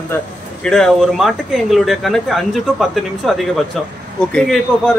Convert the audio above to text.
அந்த ஒரு மாட்டுக்கு எங்களுடைய கணக்கு 5 to 10 நிமிஷம் அதிகபட்சம். நீங்க இப்போ ஃபார்